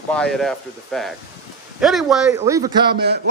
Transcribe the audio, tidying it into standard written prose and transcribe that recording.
Buy it after the fact. Anyway, leave a comment.